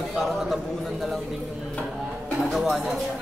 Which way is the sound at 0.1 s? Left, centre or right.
Centre.